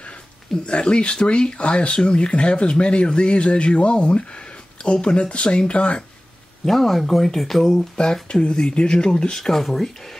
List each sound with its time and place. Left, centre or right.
0.7 s speech: left
6.6 s speech: centre
8.0 s speech: left
9.4 s speech: centre